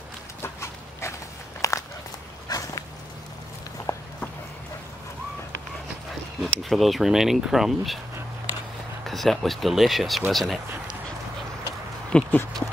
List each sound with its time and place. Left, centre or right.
0.4 s dog: left
1.6 s walk: left
3.9 s a sound: left
6.4 s speech: centre
9.0 s speech: centre
12.1 s speech: centre